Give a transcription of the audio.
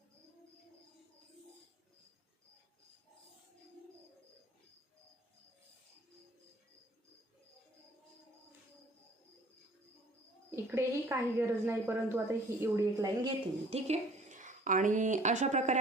इकडेही काही गरज नाही, परंतु आता ही एवढी एक लाईन घेते मी, ठीक आहे. आणि अशा प्रकारे.